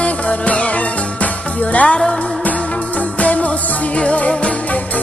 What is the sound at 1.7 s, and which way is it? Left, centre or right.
Music, left.